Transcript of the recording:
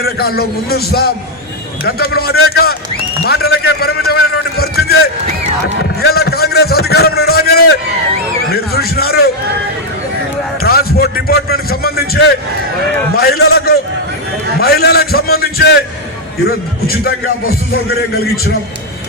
రకాల్లో ముందుస్తాం. గతంలో అనేక మాటలకే పరిమితమైనటువంటి పరిస్థితి. ఇలా కాంగ్రెస్ అధికారంలో రాగానే మీరు చూసినారు, ట్రాన్స్పోర్ట్ డిపార్ట్మెంట్ సంబంధించి మహిళలకు సంబంధించి ఈరోజు ఉచితంగా బస్సు సౌకర్యం కలిగించినాం.